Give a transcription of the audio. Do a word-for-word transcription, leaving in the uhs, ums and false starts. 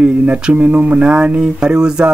Bibiri na cumi n'umunani ari.